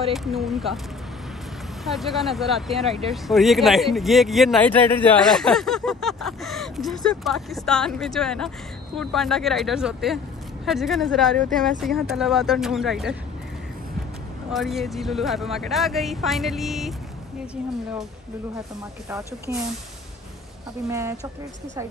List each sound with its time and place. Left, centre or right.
0.1 s speech: centre
1.9 s speech: centre
14.5 s speech: centre
19.0 s speech: centre
20.9 s a woman's voice: centre